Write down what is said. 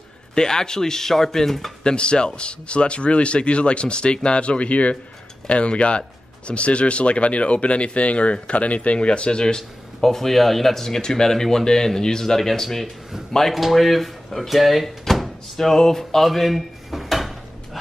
They actually sharpen themselves. So that's really sick. These are like some steak knives over here. And we got some scissors. So like if I need to open anything or cut anything, we got scissors. Hopefully Yannette doesn't get too mad at me one day and then uses that against me. Microwave, okay. Stove, oven.